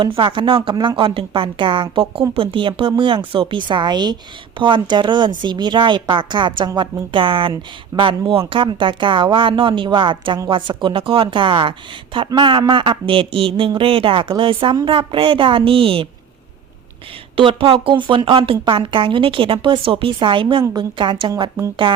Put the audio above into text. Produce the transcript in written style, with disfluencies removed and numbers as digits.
นฟ้าคะนองกำลังอ่อนถึงปานกลาง ปกคลุมพื้นที่อำเภอเมืองโซ่พิสัย พรเจริญศรีวิไลปากคาดจังหวัดบึงกาฬบ้านม่วงค่ำตากาว่านอนนิวาสจังหวัดสกลนครค่ะ ถัดมามาอัปเดตอีกหนึ่งเรดาร์กันเลยสำหรับเรดาร์นี้ ตรวจพอกลุ่มฝนอ่อนถึงปานกลางอยู่ในเขตอำเภอโซ่พิสัยเมืองบึงกาฬจังหวัดบึงกา